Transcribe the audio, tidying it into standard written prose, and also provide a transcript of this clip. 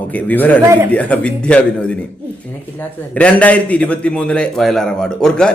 Okay, വിവരമല്ല, വിദ്യാ Vinodini. 2023 Vayalar award ഓർക്കുക.